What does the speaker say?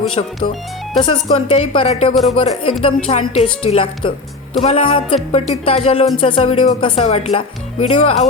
शकतो. तसंच कोणत्याही पराठ्याबरोबर एकदम छान टेस्टी लागतं. तुम्हाला हा चटपटीत ताज्या लोणच्याचा व्हिडिओ कसा वाटला? व्हिडिओ.